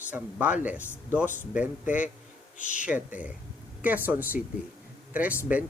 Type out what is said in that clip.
Zambales, 227. Quezon City, 320.